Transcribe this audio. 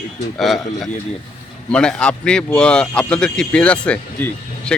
একটু দিয়ে দিয়ে। মানে আপনি আপনাদের কি পেজ আছে? জি।